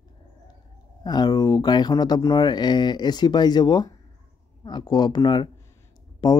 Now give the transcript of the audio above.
আৰু গাড়ীখনত আপোনাৰ AC পাই যাব, আকৌ আপোনাৰ পাৱাৰ।